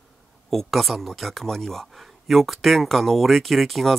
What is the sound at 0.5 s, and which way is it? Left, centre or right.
Speech, centre.